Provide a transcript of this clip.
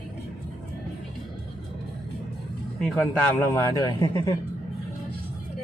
มีคนตามเรามาด้วย